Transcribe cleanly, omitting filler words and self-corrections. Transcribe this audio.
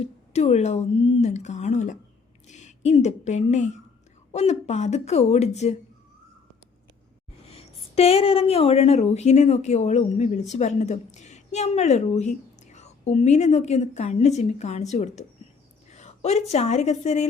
ചുറ്റുമുള്ള ഒന്നും കാണൂല. ഇന്റെ പെണ്ണെ, ഒന്ന് പതുക്കെ ഓടിച്ച്. സ്റ്റെയർ ഇറങ്ങി ഓടണ റൂഹിനെ നോക്കി ഓള് ഉമ്മി വിളിച്ചു പറഞ്ഞതും ഞമ്മൾ റൂഹി ഉമ്മീനെ നോക്കി ഒന്ന് കണ്ണ് ചിമ്മി കാണിച്ചു കൊടുത്തു. ഒരു ചാരുകസേരയിൽ.